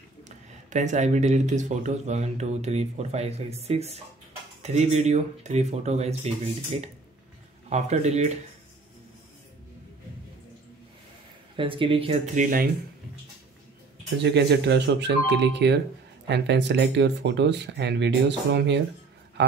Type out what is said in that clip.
Friends, I will delete these photos. 1 2 3 4 5 6 6 3 video, 3 photo guys, we will delete. After delete, friends, click here 3 line. As you can see trash option, click here and friends, select your photos and videos from here.